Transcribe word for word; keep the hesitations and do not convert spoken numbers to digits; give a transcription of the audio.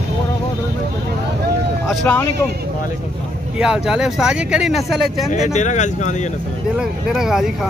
अस्सलाम वालेकुम। वालेकुम। की हाल चाल है उस्ताद जी? केड़ी नस्ल है? चंद डेरा गाजी खान दी नस्ल। डेरा गाजी खान।